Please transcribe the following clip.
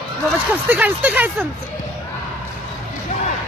Вовочка, встигай, встигай, сонце.